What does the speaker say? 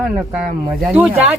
નકા મજા નહીં. તું જા.